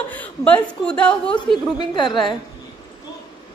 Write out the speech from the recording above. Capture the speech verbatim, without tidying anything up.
बस कूदा, वो उसकी ग्रूमिंग कर रहा है।